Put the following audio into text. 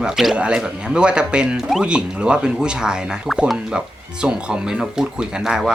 แบบเจออะไรแบบเนี้ยไม่ว่าจะเป็นผู้หญิงหรือว่าเป็นผู้ชายนะ ทุกคนแบบส่งคอมเมนต์มาพูดคุยกันได้ว่า